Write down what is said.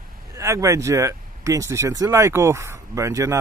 Jak będzie 5000 lajków, będzie na